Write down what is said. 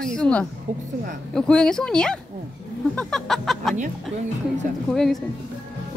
복숭아. 복숭아. 이거 고양이 손이야? 어. 아니야? 고양이 손이다. 고양이 손.